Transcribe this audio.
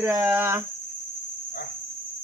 Ra.